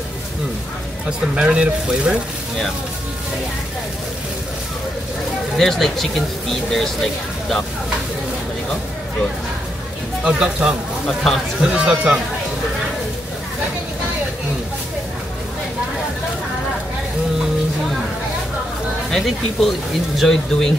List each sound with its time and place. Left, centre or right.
1.3 s speech: centre
5.6 s speech: centre
10.2 s speech: centre
19.0 s speech: centre